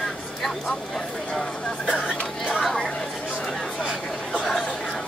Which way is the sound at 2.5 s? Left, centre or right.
Centre.